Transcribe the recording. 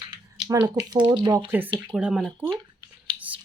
మనకు 4 బాక్సెస్ కూడా మనకు.